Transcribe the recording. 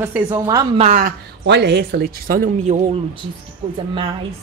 Vocês vão amar. Olha essa, Letícia, olha o miolo disso, que coisa mais.